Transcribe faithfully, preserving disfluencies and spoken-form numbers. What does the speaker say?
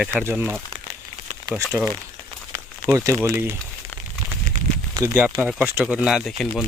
দেখার জন্য কষ্ট করতে বলি। যদি আপনারা কষ্ট করে না দেখেন বন্ধু।